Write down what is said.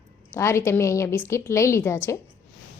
તો આ રીતે મેં અહીંયા બિસ્કિટ લઈ લીધા છે.